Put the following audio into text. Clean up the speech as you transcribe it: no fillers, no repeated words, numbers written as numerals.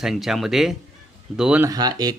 संचामध्ये 2 हा एक.